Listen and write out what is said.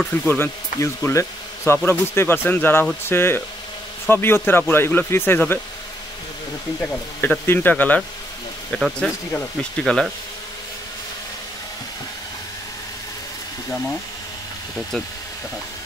Feel করবেন use করলে। So আপুরা বুঝতেই পারছেন, যারা হচ্ছে সবই হচ্ছে আপুরা, এগুলো ফ্রি সাইজ হবে। এটা তিনটা কালার। এটা তিনটা কালার। এটা হচ্ছে মিষ্টি কালার। মিষ্টি কালার। জামা। এটা হচ্ছে।